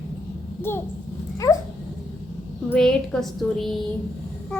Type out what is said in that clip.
Wait Kasturi.